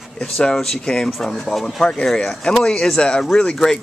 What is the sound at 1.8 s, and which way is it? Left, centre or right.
Speech, centre.